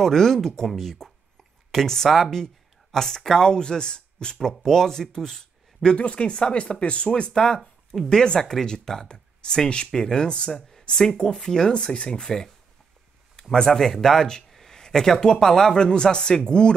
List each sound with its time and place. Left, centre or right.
0.0 s speech: centre
4.4 s speech: centre
5.9 s speech: left; by 11.7 s centre
11.7 s speech: left
12.2 s speech: centre